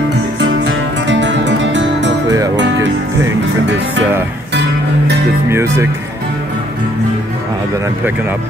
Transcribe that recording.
Hopefully I won't get pinged for this music that I'm picking up.